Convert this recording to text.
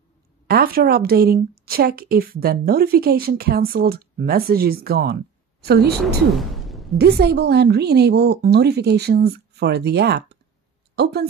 After updating, check if the notification cancelled message is gone. Solution 2. Disable and re-enable notifications for the app. Open